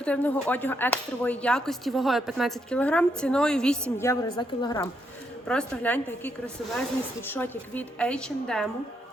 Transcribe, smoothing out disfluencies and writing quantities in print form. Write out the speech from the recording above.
Спортивного одягу екстрової якості вагою 15 кг, ціною 8 євро за кілограм. Просто гляньте, який красивезний світшотик від H&M.